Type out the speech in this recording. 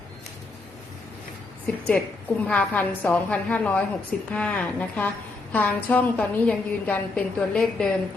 17 กุมภาพันธ์ 2565 นะคะ ทางช่องตอนนี้ยังยืนยันเป็นตัวเลขเดิม